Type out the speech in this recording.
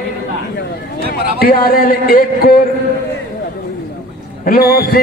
TRL 1 core.